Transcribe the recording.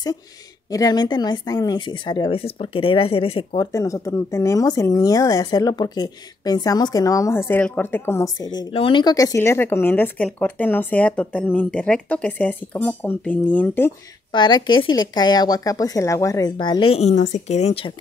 Y realmente no es tan necesario. A veces por querer hacer ese corte nosotros no tenemos el miedo de hacerlo porque pensamos que no vamos a hacer el corte como se debe. Lo único que sí les recomiendo es que el corte no sea totalmente recto, que sea así como con pendiente, para que si le cae agua acá, pues el agua resbale y no se quede encharcada.